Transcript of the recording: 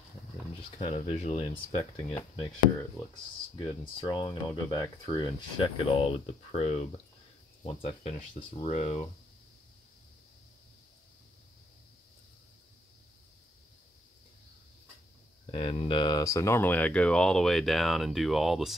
And then just kind of visually inspecting it, make sure it looks good and strong, and I'll go back through and check it all with the probe once I finish this row. And so normally I go all the way down and do all the